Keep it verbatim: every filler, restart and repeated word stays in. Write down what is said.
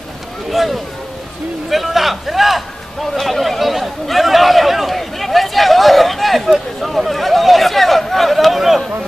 Celular.